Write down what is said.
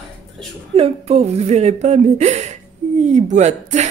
Très chaud. Le pauvre, vous ne verrez pas, mais il boite.